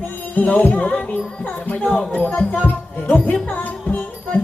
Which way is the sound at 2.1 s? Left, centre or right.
Left.